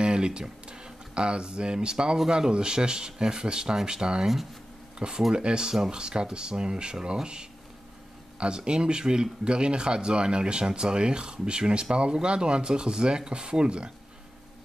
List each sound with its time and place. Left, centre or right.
0.0 s speech: right